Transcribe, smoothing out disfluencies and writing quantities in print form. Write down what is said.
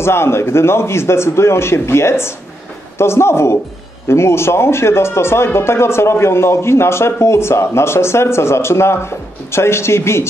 Gdy nogi zdecydują się biec, to znowu muszą się dostosować do tego, co robią nogi, nasze płuca, nasze serce zaczyna częściej bić.